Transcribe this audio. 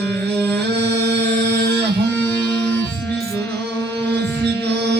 Shri Guru Shri.